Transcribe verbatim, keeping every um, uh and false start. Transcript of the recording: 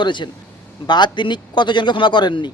করেছেন বা তিনি কতজনকে ক্ষমা করেননি।